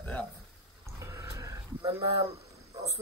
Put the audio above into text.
Det er det. Men åssen